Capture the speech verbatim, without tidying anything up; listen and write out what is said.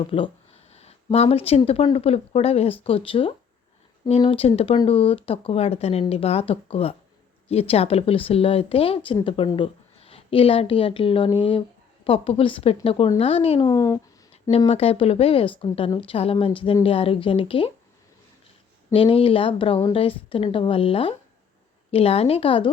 మామూలు చింతపండు పులుపు కూడా వేసుకోవచ్చు. నేను చింతపండు తక్కువ వాడతానండి, బాగా తక్కువ. ఈ చేపల పులుసుల్లో అయితే చింతపండు, ఇలాంటి వాటిల్లోని పప్పు పులుసు పెట్టినా కూడా నేను నిమ్మకాయ పులుపే వేసుకుంటాను. చాలా మంచిదండి ఆరోగ్యానికి. నేను ఇలా బ్రౌన్ రైస్ తినడం వల్ల ఇలానే కాదు.